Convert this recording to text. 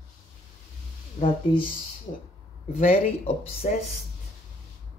That is very obsessed.